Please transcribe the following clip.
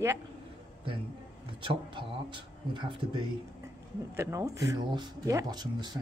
Then the top part would have to be the north. The north, and the bottom the south.